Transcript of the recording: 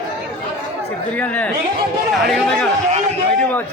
చెప్తారు కానీ ఖాళీగా ఉంది కదా, బయటికి పోవచ్చు.